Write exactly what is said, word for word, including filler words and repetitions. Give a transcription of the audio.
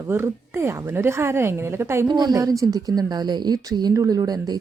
വെറുതെ അവനൊരു ഹരം, എങ്ങനെയൊക്കെ ടൈം. എല്ലാവരും ചിന്തിക്കുന്നുണ്ടാവില്ലേ, ഈ ട്രീന്റെ ഉള്ളിലൂടെ എന്താ?